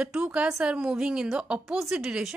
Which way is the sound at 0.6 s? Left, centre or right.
Centre.